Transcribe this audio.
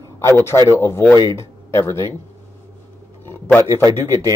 I will try to avoid everything, but if I do get